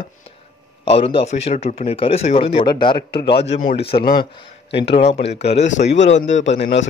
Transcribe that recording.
அவர் வந்து அஃபிஷியலாக ட்வீட் பண்ணியிருக்காரு. ஸோ இவர் வந்து டேரக்டர் ராஜமௌலி சார்லாம் இன்டர்வியூலாம் பண்ணியிருக்காரு. ஸோ இவர் வந்து பார்த்தீங்கன்னா என்ன